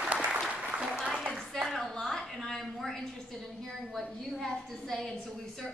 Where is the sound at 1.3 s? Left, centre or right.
Centre.